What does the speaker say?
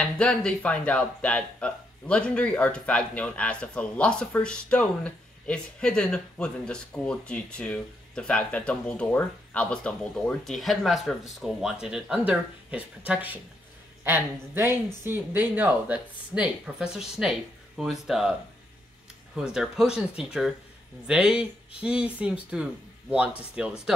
And then they find out that a legendary artifact known as the Philosopher's Stone is hidden within the school due to the fact that Dumbledore, Albus Dumbledore, the headmaster of the school, wanted it under his protection. And they know that Snape, Professor Snape, who is their potions teacher, he seems to want to steal the stone.